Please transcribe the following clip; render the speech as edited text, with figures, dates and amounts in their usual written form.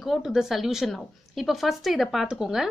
Go to the solution now. இப்போ first இதை பார்த்துக்கோங்க.